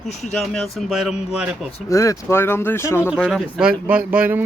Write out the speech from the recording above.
Kuşçu camiasının bayramı mübarek olsun. Evet, bayramdayız şu anda. Sen otur şöyle istersen. Bayramın.